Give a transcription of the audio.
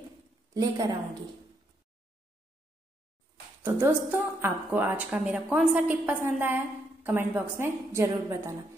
लेकर आऊंगी। तो दोस्तों, आपको आज का मेरा कौन सा टिप पसंद आया कमेंट बॉक्स में जरूर बताना।